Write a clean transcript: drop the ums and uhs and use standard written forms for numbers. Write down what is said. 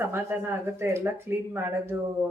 ಸಮಾಧಾನ ಆಗುತ್ತೆ ಎಲ್ಲ ಕ್ಲೀನ್ ಮಾಡೋದು.